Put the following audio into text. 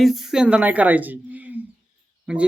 सेंदा नाही करायची. म्हणजे.